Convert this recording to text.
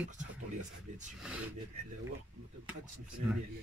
كتحطوا لي صاحبي هادشي هاد الحلاوة ما كنقدش نفراني على.